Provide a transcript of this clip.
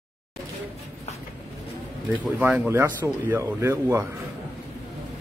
Lenei foi vaega o le aso, ia o lea ua.